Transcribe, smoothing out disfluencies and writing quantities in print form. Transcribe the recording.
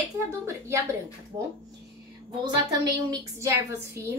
E a branca, tá bom? Vou usar também um mix de ervas finas.